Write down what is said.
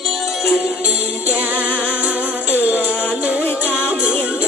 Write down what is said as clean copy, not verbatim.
Tình cha tựa núi cao biển.